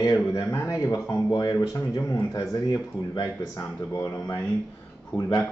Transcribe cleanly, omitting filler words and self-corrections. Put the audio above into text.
بوده. من اگه بخوام buyer باشم، اینجا منتظر یه pullback به سمت بالا و این pullback.